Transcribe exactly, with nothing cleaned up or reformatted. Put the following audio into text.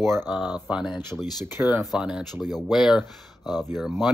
Uh, financially secure and financially aware of your money.